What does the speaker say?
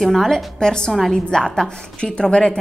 Personalizzata. Ci troverete.